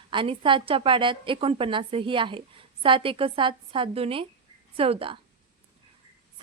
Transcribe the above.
आणि 7च्या पाड्यात 49ही आहे. 7 1 7, 7 2 14.